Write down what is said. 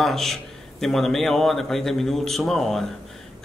Demora meia hora, 40 minutos, uma hora.